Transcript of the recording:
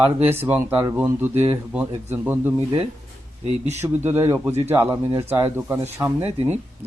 পারভেজ এবং তার বন্ধুদের একজন বন্ধু মিলে এই বিশ্ববিদ্যালয়ের অপোজিটে আলামিনের চায়ের দোকানের সামনে তিনি।